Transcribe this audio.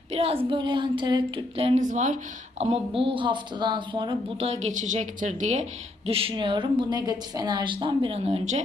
Biraz böyle hani tereddütleriniz var ama bu haftadan sonra bu da geçecektir diye düşünüyorum. Bu negatif enerjiden bir an önce.